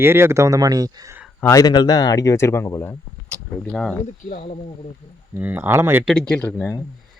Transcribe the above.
ஏரியாவுக்கு தகுந்த மாதிரி ஆயுதங்கள் தான் அடுக்கி வச்சுருப்பாங்க போல். எப்படின்னா வந்து கீழே ஆழமாக கூட இருக்கும். ஆழமாக 8 அடி கீழே இருக்குண்ணே.